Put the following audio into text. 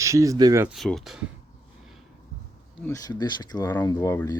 6900. Ну, сюди ще кілограм 2 влізе.